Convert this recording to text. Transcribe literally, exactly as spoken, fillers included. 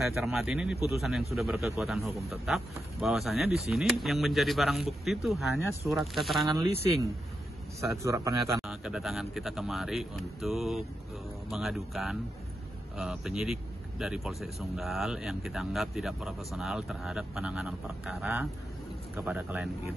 Saya cermati ini, ini putusan yang sudah berkekuatan hukum tetap, bahwasanya di sini yang menjadi barang bukti itu hanya surat keterangan leasing. Saat surat pernyataan kedatangan kita kemari untuk uh, mengadukan uh, penyidik dari Polsek Sunggal yang kita anggap tidak profesional terhadap penanganan perkara kepada klien kita.